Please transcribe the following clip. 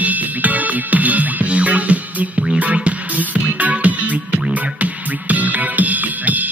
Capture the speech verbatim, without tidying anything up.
(no speech)